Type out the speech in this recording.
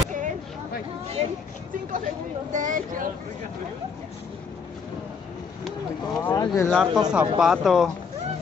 En 5 segundos. De hecho. Ay, el harto zapato.